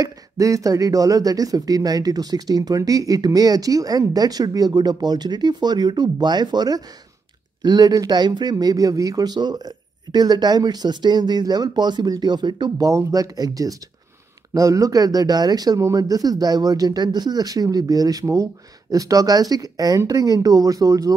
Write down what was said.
This is $30, that is 1590 to 1620. It may achieve, and that should be a good opportunity for you to buy for a little time frame, maybe a week or so, till the time it sustains these level, possibility of it to bounce back exists. Now look at the directional movement. This is divergent and this is extremely bearish move. Stochastic entering into oversold zone.